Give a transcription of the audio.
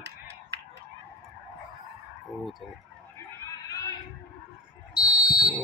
Вот они.